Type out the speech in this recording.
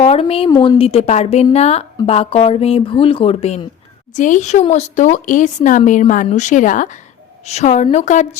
কর্মে মন দিতে পারবেন না বা কর্মে ভুল করবেন। যেই সমস্ত এস নামের মানুষেরা স্বর্ণকার্য।